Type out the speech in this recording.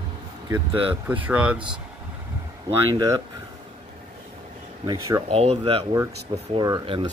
Get the push rods lined up. Make sure all of that works before, and the